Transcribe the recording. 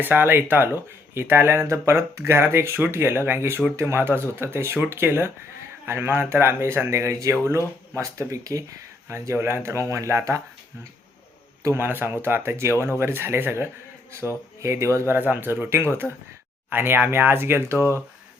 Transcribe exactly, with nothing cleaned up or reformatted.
सहाला इथं आलो. इथं आल्यानंतर परत घरात एक शूट केलं, कारण की शूट ते महत्त्वाचं होतं. ते शूट केलं आणि मग नंतर आम्ही संध्याकाळी जेवलो मस्तपैकी. आणि जेवल्यानंतर मग म्हणलं आता तुम्हाला सांगतो, आता जेवण वगैरे झाले सगळं. सो हे दिवसभराचं आमचं रुटीन होतं. आणि आम्ही आज गेलतो.